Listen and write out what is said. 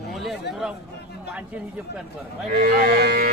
বলে তোরা মানুষের হিসেব কেন করে?